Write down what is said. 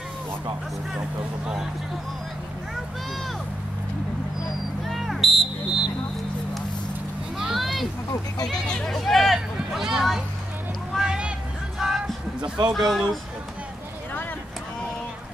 Block off, Luke. Don't go to the ball. He's a Fogo, Luke. Get on him.